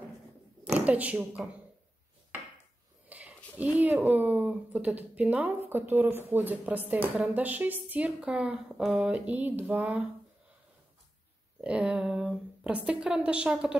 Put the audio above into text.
И точилка. И вот этот пенал, в который входят простые карандаши, стирка и два простых карандаша, которые